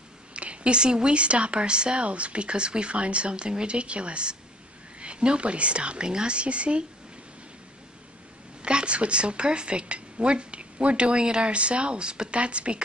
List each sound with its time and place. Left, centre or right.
0.3 s speech: right
2.0 s a woman's voice: right
8.6 s a woman's voice: right